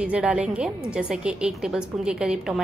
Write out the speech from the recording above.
चीज़ें डालेंगे, जैसे कि 1 टेबलस्पून के करीब।